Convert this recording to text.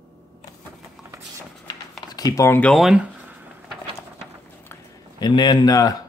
Let's keep on going. And then